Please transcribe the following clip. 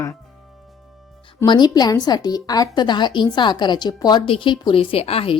मनी प्लांटसाठी 8 ते 10 इंच आकाराचे पॉट देखील पुरेसे आहे.